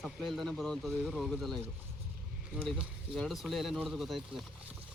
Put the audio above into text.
Supply ಇಲ್ದೇ ಬರುವಂಥದ್ದು ಇದು, ರೋಗದಲ್ಲ ಇದು. ನೋಡಿ, ಇದು ಇವೆರಡು ಸುಳಿ ಎಲೆ ನೋಡಿದ್ರೆ ಗೊತ್ತಾಯ್ತದೆ.